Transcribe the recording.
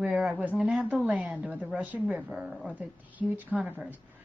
Where I wasn't going to have the land or the rushing river or the huge conifers.